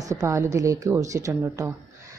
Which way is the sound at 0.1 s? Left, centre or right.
Right.